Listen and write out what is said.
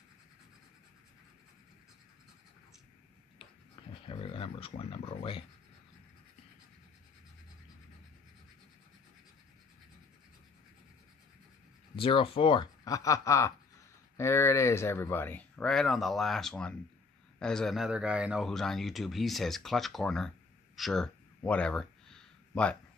Every number's one number away. 04. Ha ha ha. There it is, everybody. Right on the last one. As another guy I know who's on YouTube, he says clutch corner. Sure, whatever. But